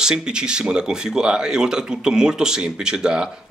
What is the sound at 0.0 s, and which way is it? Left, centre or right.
Speech, centre.